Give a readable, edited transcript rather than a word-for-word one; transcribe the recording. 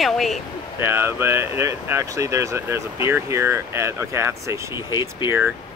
Can't wait. Yeah, but actually there's a beer here at, okay, I have to say she hates beer.